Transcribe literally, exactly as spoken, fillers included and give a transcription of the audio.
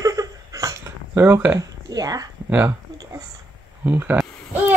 They're okay. Yeah. Yeah. I guess. Okay.